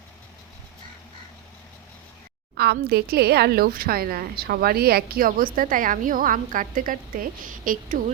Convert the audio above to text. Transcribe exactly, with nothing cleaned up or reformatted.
আম দেখলে আর লোভ সয় না, সবারই একই অবস্থা। তাই আমিও আম কাটতে কাটতে একটু।